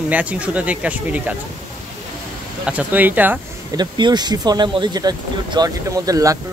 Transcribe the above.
Matching সুতা দিয়ে কাশ্মীরি কাজ। আচ্ছা, তো এটা পিওর শিফনের মধ্যে, যেটা পিওর জর্জেটের মধ্যে লাখনৌ।